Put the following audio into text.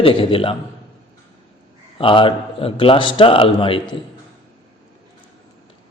রেখে দিলাম, আর গ্লাসটা আলমারিতে।